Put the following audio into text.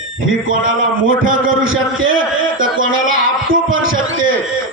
ही कोणाला मोठं करू शकते तर कोणाला आपटू पण शकते.